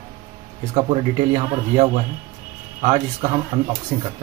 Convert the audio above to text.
इसका पूरा डिटेल यहाँ पर दिया हुआ है। आज इसका हम अनबॉक्सिंग करते हैं।